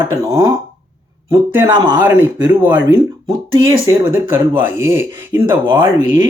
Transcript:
காட்டணும். முத்தே நாம் ஆரணை பெருவாழ்வின் முத்தியே சேர்வதற்கு அருள்வாயே. இந்த வாழ்வில்.